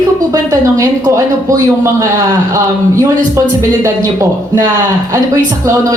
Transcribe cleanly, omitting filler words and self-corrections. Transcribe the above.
Ko po bang tanungin kung ano po yung mga, yung responsibilidad niyo po na ano po yung saklaw ng